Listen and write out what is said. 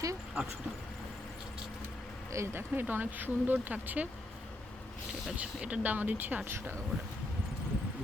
800 টাকা। এই দেখেন, এটা অনেক সুন্দর থাকছে। ঠিক আছে, এটার দামও দিচ্ছি 800 টাকা করে।